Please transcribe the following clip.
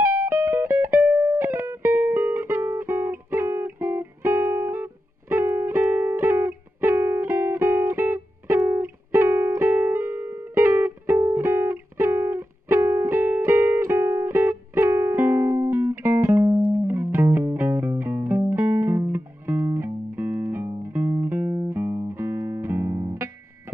(no speech)